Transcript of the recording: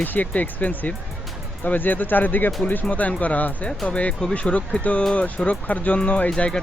বেশি একটা এক্সপেন্সিভ। তবে যেহেতু চারিদিকে পুলিশ মোতায়েন করা আছে, তবে খুবই সুরক্ষিত, সুরক্ষার জন্য এই জায়গাটা।